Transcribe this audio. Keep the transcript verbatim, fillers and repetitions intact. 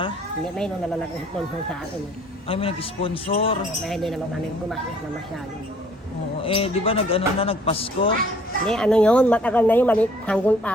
Hindi, mayroon naman nag-sponsor sa akin eh. Ay, may nag-sponsor. Kaya hindi naman kami gumastos na masyado. Oo, eh, di ba nag-ano na, nagpasko? Hindi, ano yun, matagal na yun, maliit, sanggol pa.